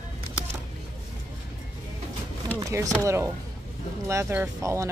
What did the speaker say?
Oh, here's a little leather fallen